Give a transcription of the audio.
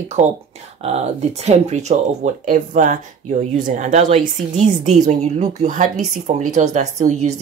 Pick up the temperature of whatever you're using. And that's why you see these days when you look, you hardly see formulators that still use